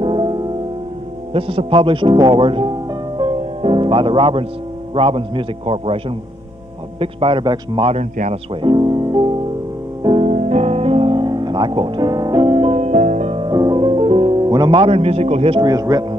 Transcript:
This is a published foreword by the Robbins Music Corporation of Bix Beiderbecke's Modern Piano Suite. And I quote, "When a modern musical history is written,